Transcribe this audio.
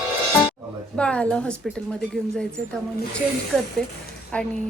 बाळाला हॉस्पिटलमध्ये घेऊन जायचं, त्यामुळे मी चेंज करते आणि.